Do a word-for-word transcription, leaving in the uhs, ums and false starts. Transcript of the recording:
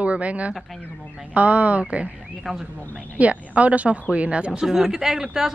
Mengen. Dat kan je gewoon mengen. Ja, Oh, oké. Ja, ja, je kan ze gewoon mengen. Ja. Ja, Oh, dat is wel een goeie inderdaad om te doen. Ja, zo voer ik het eigenlijk thuis.